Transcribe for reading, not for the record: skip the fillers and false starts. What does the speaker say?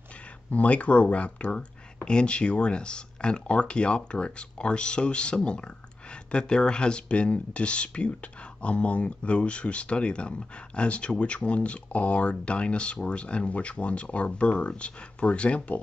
Microraptor, Anchiornis, and Archaeopteryx are so similar that there has been dispute among those who study them as to which ones are dinosaurs and which ones are birds. For example,